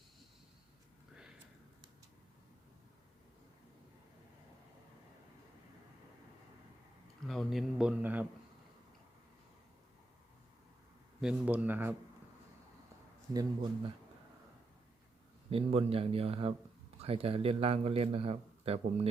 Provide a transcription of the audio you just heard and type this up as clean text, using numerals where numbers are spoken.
เราเน้นบนนะครับ เน้นบนนะครับ เน้นบนนะ เน้นบนอย่างเดียวครับ ใครจะเล่นล่างก็เล่นนะครับ แต่ผมเน้น